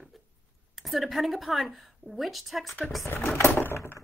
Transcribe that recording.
So depending upon which textbooks.